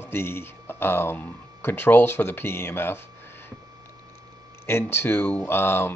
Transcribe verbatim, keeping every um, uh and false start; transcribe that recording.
The um, controls for the P E M F into um,